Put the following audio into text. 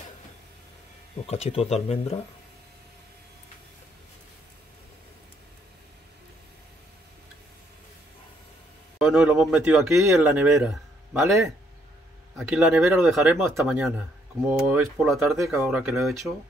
Los cachitos de almendra. Bueno, lo hemos metido aquí en la nevera, ¿vale? Aquí en la nevera lo dejaremos hasta mañana. Como es por la tarde, que ahora que lo he hecho.